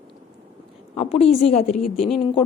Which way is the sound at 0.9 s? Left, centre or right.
Left.